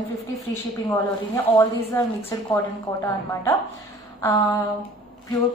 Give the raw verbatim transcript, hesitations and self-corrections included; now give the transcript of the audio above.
Fifty free shipping all over India. All these are mixed cotton Kota అనమాట. Pure.